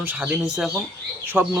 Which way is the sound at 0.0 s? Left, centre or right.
Right.